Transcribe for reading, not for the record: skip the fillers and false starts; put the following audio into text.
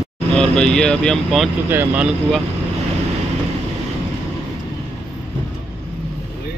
और भाई ये अभी हम पहुंच चुके हैं मानकुआ।